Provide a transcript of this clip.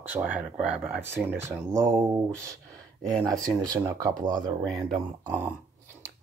So I had to grab it. I've seen this in Lowe's, and I've seen this in a couple other random